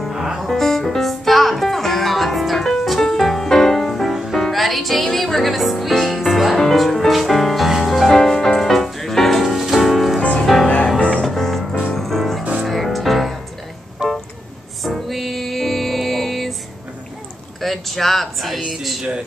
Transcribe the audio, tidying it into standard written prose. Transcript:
Stop, it's not a monster. Ready, Jamie? We're gonna squeeze. What? Here, Jamie. I see your neck. I tired TJ out today. Squeeze. Good job, Nice, TJ.